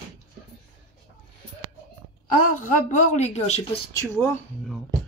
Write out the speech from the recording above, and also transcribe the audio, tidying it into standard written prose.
À ras-bord, les gars. Je sais pas si tu vois. Non.